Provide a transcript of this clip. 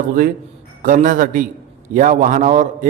करण्यासाठी या वाहनावर.